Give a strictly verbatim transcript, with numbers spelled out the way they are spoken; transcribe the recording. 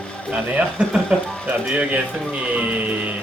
안 해요? 자, 뉴욕의 승리.